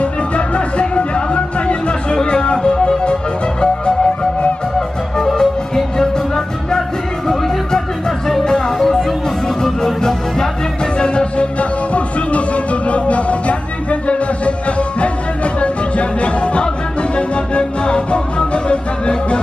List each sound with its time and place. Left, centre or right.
0.6 s music: left
4.7 s music: centre
8.5 s music: left
8.7 s music: centre
11.0 s music: left
11.9 s music: left